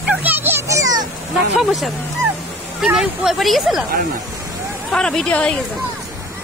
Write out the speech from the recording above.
না সমস্যা কি, মেয়ে পড়ে গেছিল? সারা ভিডিও হয়ে গেছে।